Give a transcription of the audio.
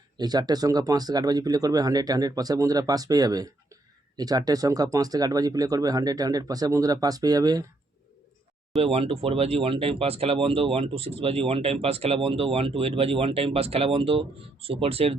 এই চারটের সংখ্যা 5 থেকে 8 বাজি প্লে করবে, 100 100% বন্ধুরা পাস পেয়ে যাবে। এই চারটের সংখ্যা 5 থেকে 8 বাজি প্লে করবে, 100 100% বন্ধুরা পাস পেয়ে যাবে। 1 টু 4 বাজি one time pass খেলা বন্ধ। 1 টু 6 বাজি one time pass খেলা বন্ধ। 1 টু 8 বাজি one time pass খেলা বন্ধ। Super set.